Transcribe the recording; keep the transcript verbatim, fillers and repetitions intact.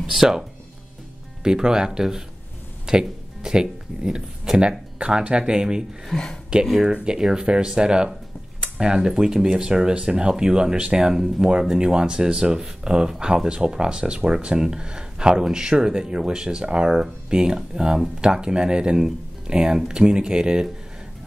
So, be proactive, take, take, you know, connect, contact Amy, get your, get your affairs set up, and if we can be of service and help you understand more of the nuances of, of how this whole process works and how to ensure that your wishes are being um, documented and, and communicated.